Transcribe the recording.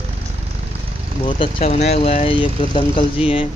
बहुत अच्छा बनाया हुआ है। ये वृद्ध अंकल जी हैं।